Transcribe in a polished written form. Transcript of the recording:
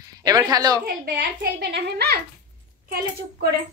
এবার খেলো। খেলবে আর খেলবে না। হ্যাঁ মা, খেলো চুপ করে।